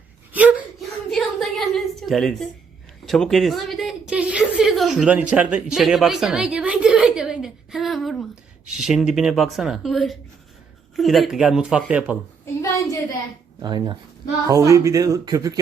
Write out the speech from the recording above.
Ya bir anda gelmesi çok Gel Ediz. Çabuk Ediz. Buna bir de çeşme suyu doldur. Şuradan içeriye Bekle, baksana. Bekle, bekle, bekle, bekle. Hemen vurma. Şişenin dibine baksana. Vur. Bir dakika, gel mutfakta yapalım. Bence de. Aynen. Daha Havluyu bir de köpük.